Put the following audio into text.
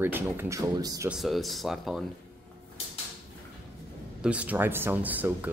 Original controller's just a slap on. Those drives sound so good.